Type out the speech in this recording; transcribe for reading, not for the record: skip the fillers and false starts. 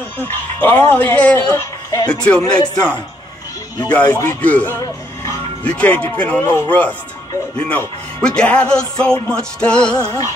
Oh, yeah. Until next time, you guys be good. You can't depend on no rust. You know, we gather so much stuff.